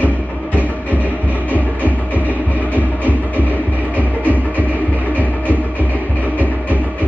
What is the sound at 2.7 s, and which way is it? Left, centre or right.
Music, right.